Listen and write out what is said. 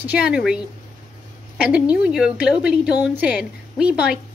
January and the new year globally dawns in, we buy